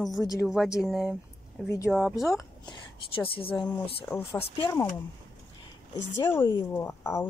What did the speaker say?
Выделю в отдельный видеообзор. Сейчас я займусь лофоспермумом, сделаю его, а